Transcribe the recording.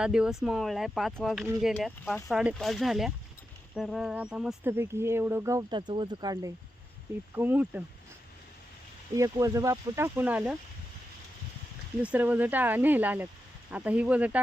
दिवस मावळलाय, 5 वाजून गेल्यात, 5 5:30 झाल्या. तर आता मस्तपैकी हे एवढं गवताचं वजं काढलंय, इतकं मोठं. एक वजं बापू टाकून आलं, दुसरं वजं न्यायला आल्यात. आता ही वजं.